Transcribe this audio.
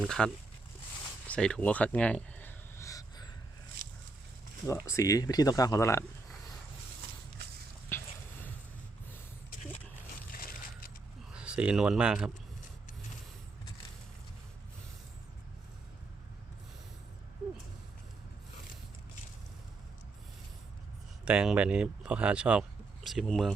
คัด ใส่ถุงก็คัดง่าย ก็สีเป็นที่ต้องการของตลาด สีนวลมากครับ แตงแบบนี้พ่อค้าชอบสีมุมเมือง